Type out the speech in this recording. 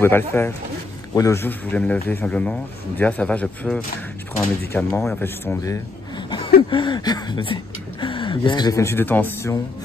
Pouvais pas le faire. Ouais, l'autre jour, je voulais me lever simplement. Je me dis, ah, ça va, je peux. Je prends un médicament et après, je suis tombé. Parce que j'ai fait une chute de tension.